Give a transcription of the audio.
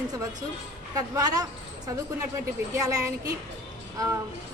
తద్వారా చదువుకున్నటువంటి విద్యాలయానికి.